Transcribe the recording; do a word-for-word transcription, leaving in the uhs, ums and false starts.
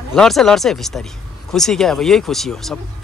लड्छ लड्छ बिस्तारै, खुसी क्या अब यही खुसी हो सब।